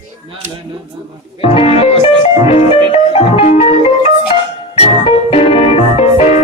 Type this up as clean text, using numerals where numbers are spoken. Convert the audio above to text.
Não, não, não, não, não.